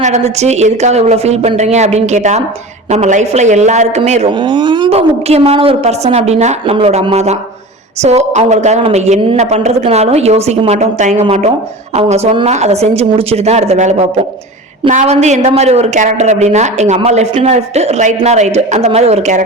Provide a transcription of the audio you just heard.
நடந்துச்சு, எதுக்காக இவ்வளோ ஃபீல் பண்ணுறீங்க அப்படின்னு கேட்டால், நம்ம லைஃப்பில் எல்லாருக்குமே ரொம்ப முக்கியமான ஒரு பர்சன் அப்படின்னா நம்மளோட அம்மா தான். ஸோ அவங்களுக்காக நம்ம என்ன பண்ணுறதுக்குனாலும் யோசிக்க மாட்டோம், தயங்க மாட்டோம். அவங்க சொன்னால் அதை செஞ்சு முடிச்சுட்டு தான் அடுத்த வேலை பார்ப்போம். நான் வந்து எந்த மாதிரி ஒரு கேரக்டர் அப்படின்னா, எங்கள் அம்மா லெஃப்ட்னா லெஃப்ட்டு, ரைட்னா ரைட்டு, அந்த மாதிரி ஒரு கேரக்டர்.